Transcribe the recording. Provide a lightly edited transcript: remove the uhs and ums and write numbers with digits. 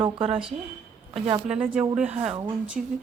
लवकर अशी म्हणजे आपल्याला जेवढी उंची.